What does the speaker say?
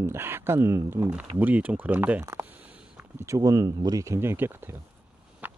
약간 좀 물이 좀 그런데 이쪽은 물이 굉장히 깨끗해요.